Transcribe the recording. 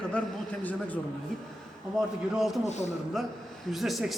Kadar bunu temizlemek zorundaydık. Ama artık Euro 6 motorlarında %80